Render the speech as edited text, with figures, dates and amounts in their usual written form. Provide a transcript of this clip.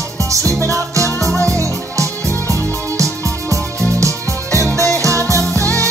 Sleeping out in the rain. And they had their